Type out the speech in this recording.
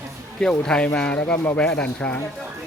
เที่ยวอุทัยมาแล้วก็มาแวะด่านช้าง